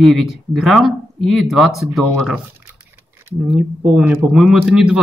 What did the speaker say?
9 грамм и 20 долларов. Не помню, по-моему, это не 2.